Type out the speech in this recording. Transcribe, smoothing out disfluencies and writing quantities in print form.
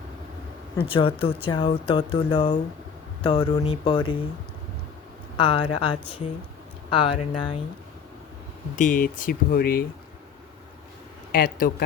যত চাও তত লও তরণি পরে, আর আছে আর নাই দিয়েছি ভরে। এত।